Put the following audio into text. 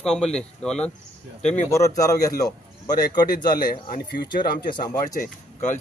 कांबुल्ली नवलान तेमी बरो चारो घेतलो, बरे एकवटीत जाले आनी फ्युचर आमचें सांबाळचें.